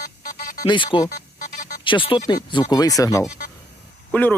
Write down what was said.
Низькочастотний звуковий сигнал. Кольорові.